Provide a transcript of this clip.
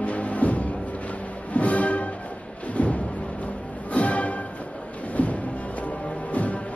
(no speech)